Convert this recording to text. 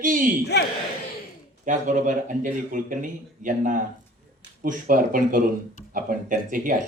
की. त्याचबरोबर अंजली कुलकर्णी यांना पुष्प अर्पण करून आपण त्यांचेही.